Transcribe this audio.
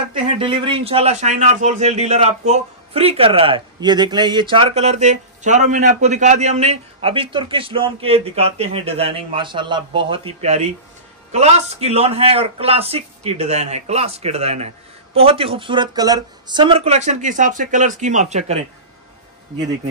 सकते हैं। डिलीवरी इंशाल्लाह शाहीन arts wholesale dealer आपको फ्री कर रहा है। ये देख लें, ये चार कलर थे, चारों मैंने आपको दिखा दिया हमने। अभी तुर्किश लोन के दिखाते हैं डिजाइनिंग, माशाल्लाह बहुत ही प्यारी क्लास की लोन है और क्लासिक की डिजाइन है, क्लास की डिजाइन है, बहुत ही खूबसूरत colour, summer collection के हिसाब से कलर स्कीम आप चेक करें। ये देख लें।